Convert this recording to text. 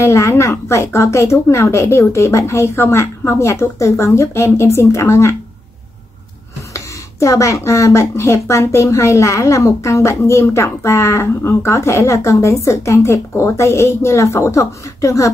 Lá nặng, vậy có cây thuốc nào để điều trị bệnh hay không ạ? Mong nhà thuốc tư vấn giúp em xin cảm ơn ạ. Chào bạn, bệnh hẹp van tim hai lá là một căn bệnh nghiêm trọng và có thể là cần đến sự can thiệp của Tây y như là phẫu thuật. Trường hợp